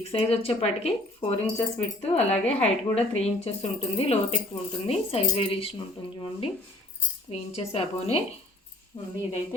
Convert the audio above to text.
Size వచ్చేపాటికి 4 inches width, అలాగే height కూడా 3 ఇంచెస్ ఉంటుంది. లోత్ ఎక్కువ ఉంటుంది. సైజ్ వేరియేషన్ ఉంటుంది చూడండి. 3 ఇంచెస్ అబోనే ఉంది ఇదైతే.